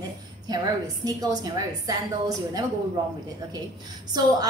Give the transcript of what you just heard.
You can wear it with sneakers, you can wear it with sandals, you'll never go wrong with it, okay? So